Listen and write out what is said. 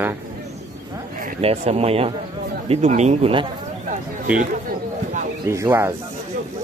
Nessa manhã de domingo, né? Aqui de Juazeiro.